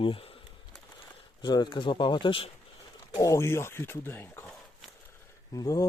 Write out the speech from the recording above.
Żanetka złapała też? O, jakie cudeńko. No.